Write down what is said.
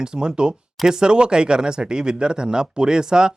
म्हणतो. हे सर्व काही करण्यासाठी विद्यार्थ्यांना पुरेसा